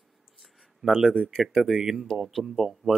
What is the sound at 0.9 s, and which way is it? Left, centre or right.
A man's voice, centre.